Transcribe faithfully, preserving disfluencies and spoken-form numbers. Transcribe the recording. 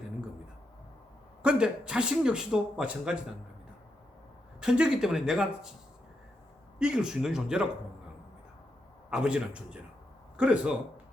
되는 겁니다. 그런데 자식 역시도 마찬가지라는 겁니다. 편재기 때문에 내가 이길 수 있는 존재라고 보는 겁니다. 아버지라는 존재는. 그래서.